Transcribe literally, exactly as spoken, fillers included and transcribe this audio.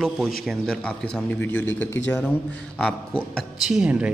Pose के अंदर आपके सामने वीडियो लेकर के जा रहा हूँ। आपको अच्छी हैंड राइटिंग।